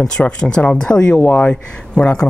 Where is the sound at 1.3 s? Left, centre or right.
Left.